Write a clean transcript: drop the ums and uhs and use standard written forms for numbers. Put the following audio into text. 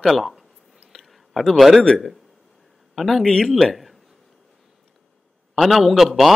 பார்க்கலாம், அது வருது, ஆனா அங்க இல்லை. ஆனா உங்க